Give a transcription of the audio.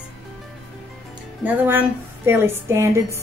Another one, fairly standard.